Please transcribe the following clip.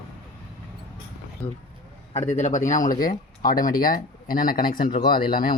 அடுத்து இதில் பார்த்தீங்கன்னா உங்களுக்கு ஆட்டோமேட்டிக்காக என்னென்ன கனெக்ஷன் இருக்கோ அது எல்லாமே.